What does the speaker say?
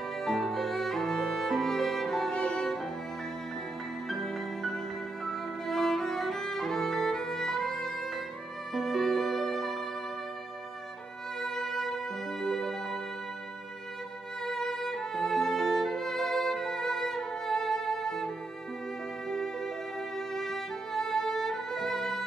(no speech)